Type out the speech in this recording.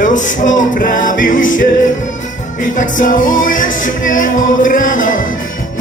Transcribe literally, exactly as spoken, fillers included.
Już poprawił się i tak całujesz mnie od rana.